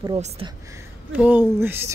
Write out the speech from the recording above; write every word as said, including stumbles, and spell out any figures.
Просто полностью.